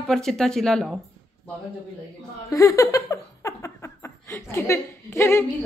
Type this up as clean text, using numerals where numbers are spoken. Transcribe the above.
پر چٹا چیلا لاؤ۔ کیڑے؟